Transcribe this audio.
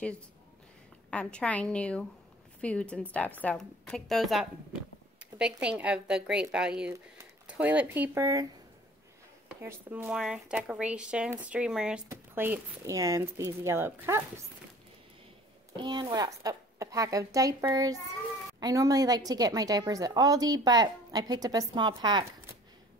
She's trying new foods and stuff, so pick those up. A big thing of the Great Value toilet paper. Here's some more decoration, streamers, plates, and these yellow cups. And what else? Oh, a pack of diapers. I normally like to get my diapers at Aldi, but I picked up a small pack.